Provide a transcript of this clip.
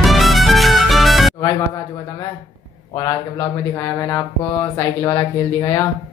तो गाइस वहाँ से आ चुका था मैं, और आज के ब्लॉग में दिखाया मैंने आपको साइकिल वाला खेल दिखाया।